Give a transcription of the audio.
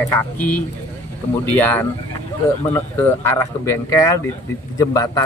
Kaki, kemudian ke arah ke bengkel di jembatan.